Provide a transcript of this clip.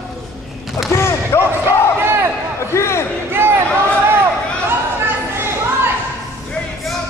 Again, don't stop. Again. Again. Again, don't stop. There you go.